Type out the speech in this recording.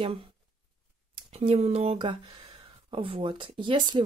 Немного. Вот. Если